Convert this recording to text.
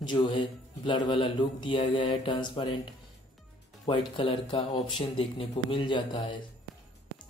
जो है ब्लर वाला लुक दिया गया है, transparent white colour का ऑप्शन देखने को मिल जाता है।